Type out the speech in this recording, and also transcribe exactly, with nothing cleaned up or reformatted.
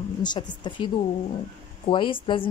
مش هتستفيدوا كويس. لازم.